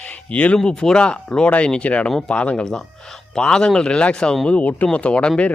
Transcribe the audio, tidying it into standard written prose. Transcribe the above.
எலும்பு பூரா லோடாகி நிற்கிற இடமும் பாதங்கள் தான். பாதங்கள் ரிலாக்ஸ் ஆகும்போது ஒட்டுமொத்த உடம்பே.